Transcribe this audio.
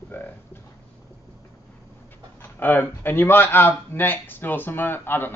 There. And you might have next or something, I don't know.